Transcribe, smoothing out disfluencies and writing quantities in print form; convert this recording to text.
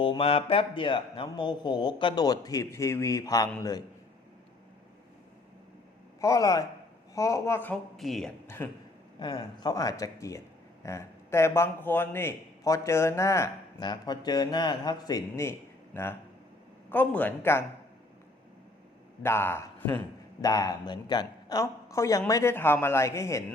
มาแป๊บเดียวนะโมโหกระโดดถีบทีวีพังเลย เพราะอะไร เพราะว่าเขาเกลียด เขาอาจจะเกลียดนะแต่บางคนนี่พอเจอหน้านะพอเจอหน้าทักษิณนี่นะ ก็เหมือนกัน ด่า ด่าเหมือนกัน เอ้าเขายังไม่ได้ทำอะไรแค่เห็น